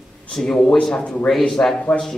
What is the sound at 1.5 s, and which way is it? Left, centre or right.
Speech, centre.